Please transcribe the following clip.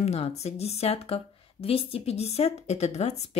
17 десятков, 250 это 25.